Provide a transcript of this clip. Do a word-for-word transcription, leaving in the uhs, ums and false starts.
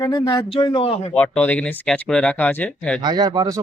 এখানে ন্যায্যই লওয়া হয়। পটটাও দেখে নিন, স্ক্র্যাচ করে রাখা আছে, ঠিক আছে। হাজার বারোশো।